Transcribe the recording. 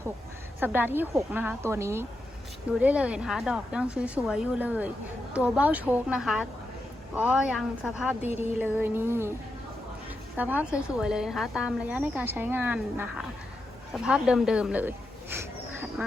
6 สัปดาห์ที่ 6 นะคะ ตัวนี้ ดูได้เลยนะคะ ดอกยังสวยๆอยู่เลย ตัวเบ้าโช้คนะคะ ก็ยังสภาพดีๆเลยนี่ สภาพสวยๆเลยนะคะ ตามระยะในการใช้งานนะคะ สภาพเดิมๆเลย ถัดมา